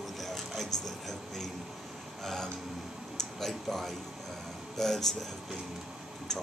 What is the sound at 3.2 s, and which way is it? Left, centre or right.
Speech, centre.